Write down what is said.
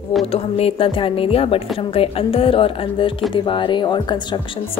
वो तो हमने इतना ध्यान नहीं दिया, बट फिर हम गए अंदर और अंदर की दीवारें और कंस्ट्रक्शन।